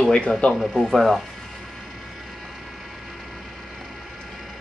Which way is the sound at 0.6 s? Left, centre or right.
Centre.